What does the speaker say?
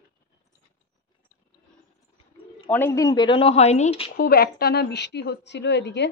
অনেক দিন বেরোনো হয়নি, খুব একটানা বৃষ্টি হচ্ছিল এদিকে।